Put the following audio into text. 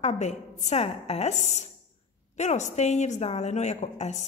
Aby CS bylo stejně vzdáleno jako